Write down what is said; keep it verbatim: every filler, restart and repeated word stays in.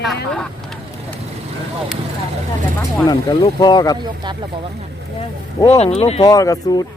นั่นก็ลูกพ่อกับ ยกกลับเราบอกว่าหัน โอ้ลูกพ่อกับสูตร